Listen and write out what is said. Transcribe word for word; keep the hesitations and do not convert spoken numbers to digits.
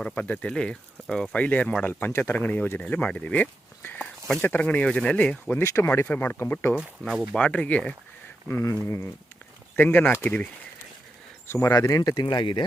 ಪದ್ಧತಿಯಲ್ಲಿ five layer ಮಾಡಲ್ ಪಂಚತರಂಗಿಣಿ ಯೋಜನೆಯಲ್ಲಿ ಮಾಡಿದ್ದೀವಿ. ಪಂಚತರಂಗಿಣಿ ಯೋಜನೆಯಲ್ಲಿ ಒಂದಿಷ್ಟು ಮಾಡಿಫೈ ಮಾಡ್ಕೊಂಬಿಟ್ಟು ನಾವು ಬಾರ್ಡ್ರಿಗೆ ತೆಂಗನ್ನು ಹಾಕಿದ್ದೀವಿ. ಸುಮಾರು ಹದಿನೆಂಟು ತಿಂಗಳಾಗಿದೆ.